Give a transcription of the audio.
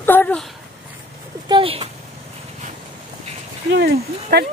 Aduh, sekali. Tadi.